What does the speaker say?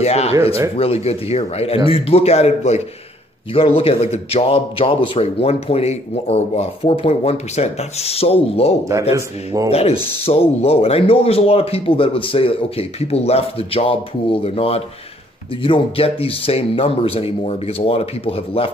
Yeah, it's really good to hear, right? And you look at it like, you got to look at like the jobless rate, 1.8 or 4.1%. That's so low. That is low. That is so low. And I know there's a lot of people that would say, like, okay, people left the job pool. They're not, you don't get these same numbers anymore because a lot of people have left.